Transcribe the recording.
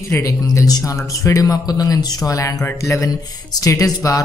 Technical channel. इस video में आपको बताऊंगा install Android 11 status bar.